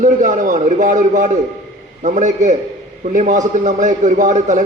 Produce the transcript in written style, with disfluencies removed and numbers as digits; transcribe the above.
നല്ലൊരു ഗാനമാണ്. ഒരുപാട് ഒരുപാട് നമ്മളെയൊക്കെ പുണ്യമാസത്തിൽ നമ്മളെയൊക്കെ ഒരുപാട് തല.